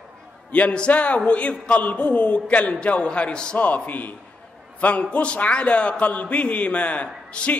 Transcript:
ينساه إذ قلبه كالجوهر الصافي فانقص على قلبه ما شئت.